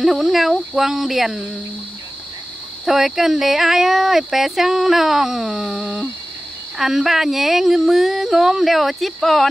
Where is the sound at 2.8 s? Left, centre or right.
Centre.